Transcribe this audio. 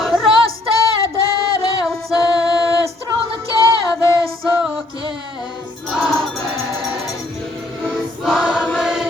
Росте деревце, струнке високе.